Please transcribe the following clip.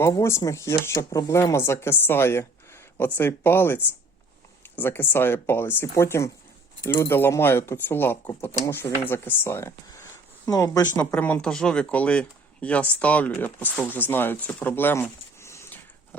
2 восьмих є ще проблема, закисає оцей палець, закисає палець, і потім люди ламають оцю лапку, тому що він закисає. Ну, обично при монтажові, коли я ставлю, я просто вже знаю цю проблему.